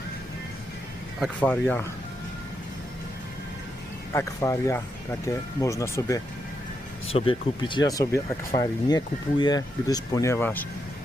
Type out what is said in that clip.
Akwaria. Akwaria takie można sobie kupić. Ja sobie akwarii nie kupuję, gdyż ponieważ